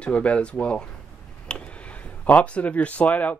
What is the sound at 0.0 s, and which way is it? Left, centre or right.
Speech, centre.